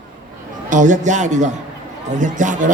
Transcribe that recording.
เอายากๆดีกว่า เอายากๆเลย